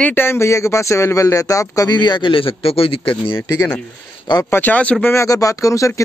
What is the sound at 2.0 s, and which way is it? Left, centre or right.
Speech, left.